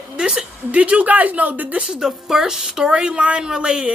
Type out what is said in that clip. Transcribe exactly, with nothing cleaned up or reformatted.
This, did you guys know that this is the first storyline related